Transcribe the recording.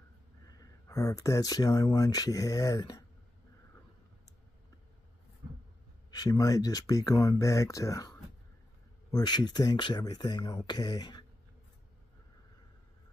Or if that's the only one she had. She might just be going back to where she thinks everything okay.